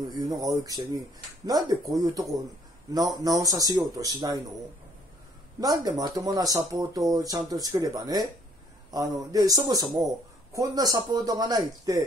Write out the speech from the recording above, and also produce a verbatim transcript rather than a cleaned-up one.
いうのが多いくせに、なんでこういうとこな直させようとしないの？なんでまともなサポートをちゃんと作ればね、あのでそもそもこんなサポートがないって。